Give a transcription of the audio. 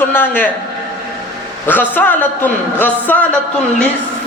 சொன்னாங்க, கஸாலத்துன்.